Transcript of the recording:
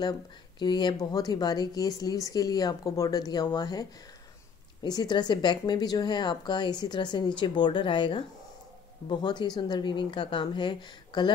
की हुई है, बहुत ही बारीक। ये स्लीव्स के लिए आपको बॉर्डर दिया हुआ है। इसी तरह से बैक में भी जो है आपका इसी तरह से नीचे बॉर्डर आएगा। बहुत ही सुंदर वीविंग का काम है। कलर।